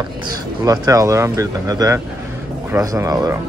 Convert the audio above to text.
Latte alıram, bir dənə də kruasan alıram.